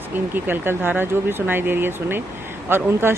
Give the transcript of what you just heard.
इनकी कलकल धारा जो भी सुनाई दे रही है सुने और उनका।